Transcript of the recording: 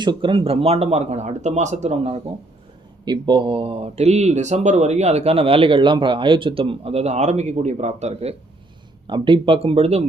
சுக்கிரன் பிரம்மாண்டமாக இருக்கும். அடுத்த மாதத்துல ஒன்றா இருக்கும். இப்போது டில் டிசம்பர் வரைக்கும் அதுக்கான வேலைகள்லாம் ஆயுச்சுத்தம், அதாவது ஆரம்பிக்கக்கூடிய பிராப்தம் இருக்குது. அப்படி பார்க்கும் பொழுது.